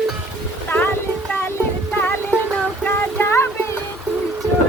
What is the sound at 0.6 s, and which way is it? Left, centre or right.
Music, left.